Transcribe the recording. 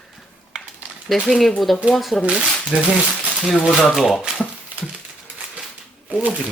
내 생일보다 호화스럽네. 내 생일보다도. 꼬무지.